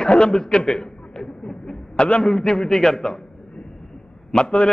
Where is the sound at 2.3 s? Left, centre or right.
Centre.